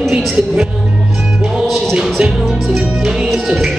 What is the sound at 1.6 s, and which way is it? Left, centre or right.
Music, centre.